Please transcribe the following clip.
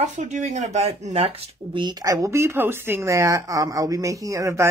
Also doing an event next week. I will be posting that. I'll be making an event.